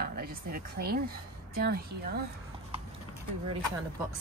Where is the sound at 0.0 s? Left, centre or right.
Right.